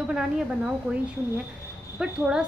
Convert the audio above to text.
बनानी है बनाओ, कोई इशू नहीं है, बट थोड़ा।